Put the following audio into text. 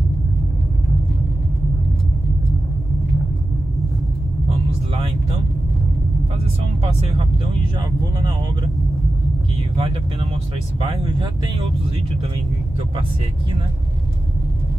Vamos lá então, fazer só um passeio rapidão e já vou lá na obra, que vale a pena mostrar esse bairro. Já tem outros vídeos também que eu passei aqui, né?